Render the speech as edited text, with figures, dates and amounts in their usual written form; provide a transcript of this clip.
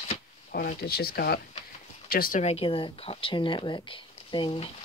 product. It's just got just a regular Cartoon Network thing.